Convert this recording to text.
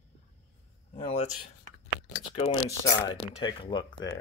Now let's go inside and take a look there.